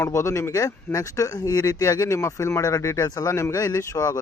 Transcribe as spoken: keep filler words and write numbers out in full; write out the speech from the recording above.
ನೋಡ್ಬೋದು ನಿಮಗೆ ನೆಕ್ಸ್ಟ್ ಈ ರೀತಿಯಾಗಿ ನಿಮ್ಮ ಫಿಲ್ ಮಾಡಿರೋ ಡೀಟೇಲ್ಸ್ ಎಲ್ಲ ನಿಮಗೆ ಇಲ್ಲಿ ಶೋ ಆಗುತ್ತೆ.